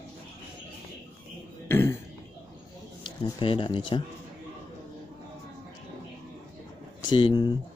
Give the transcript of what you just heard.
OK ដាក់នេះចុះជីន។